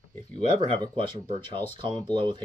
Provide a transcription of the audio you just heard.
If you ever have a question for Birch House, comment below with